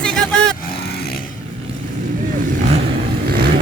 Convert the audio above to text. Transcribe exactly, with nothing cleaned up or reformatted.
Sikat, Pat!